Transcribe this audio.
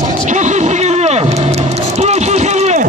Çok hızlı geliyor. Çok hızlı geliyor.